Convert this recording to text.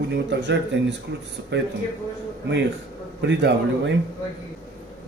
Будем вот так жарить, они скрутятся, поэтому мы их придавливаем.